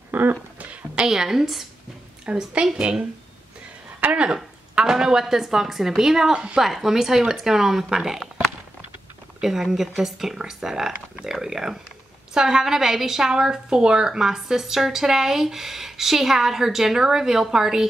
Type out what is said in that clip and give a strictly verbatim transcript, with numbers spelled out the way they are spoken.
And I was thinking, I don't know. I don't know what this vlog's gonna be about, but let me tell you what's going on with my day. If I can get this camera set up. There we go. So I'm having a baby shower for my sister today. She had her gender reveal party.